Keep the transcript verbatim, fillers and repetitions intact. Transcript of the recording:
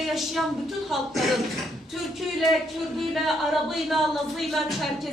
Yaşayan bütün halkların Türküyle, Kürdüyle, Arabıyla, Lazıyla, Çerkesiyle,